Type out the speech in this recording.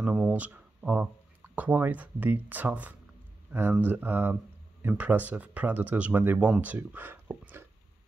Animals are quite the tough and impressive predators when they want to.